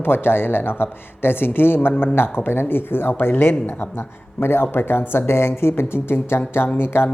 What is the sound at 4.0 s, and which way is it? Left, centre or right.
Speech, left.